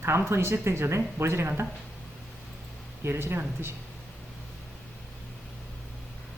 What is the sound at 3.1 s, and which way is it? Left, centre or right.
Speech, right.